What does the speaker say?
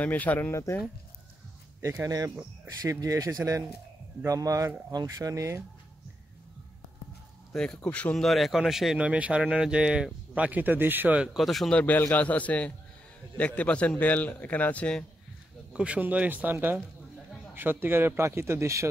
নৈমিষারণ্যতে। এখানে শিবজি এসেছিলেন ব্রহ্মার অংশ নিয়ে। তো খুব সুন্দর এখনো সেই নৈমিষারণ্যের যে প্রাকৃতিক দৃশ্য, কত সুন্দর বেল গাছ আছে দেখতে পাচ্ছেন, বেল এখানে আছে। খুব সুন্দর এই স্থানটা, সত্যিকারের প্রাকৃতিক দৃশ্য।